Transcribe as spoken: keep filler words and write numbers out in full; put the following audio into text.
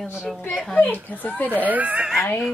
A little pun, because if it is, I.